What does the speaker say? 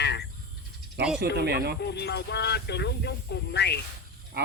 สองชุดนะแม่เนาะ กลุ่มเอาบ่ตัวลงวงกลมไว้